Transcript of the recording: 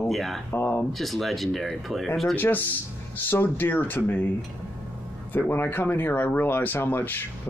Yeah, just legendary players. And they're just so dear to me that when I come in here, I realize how much